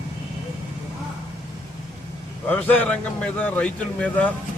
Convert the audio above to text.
వ్యవసాయ రంగం మీద, రైతుల మీద.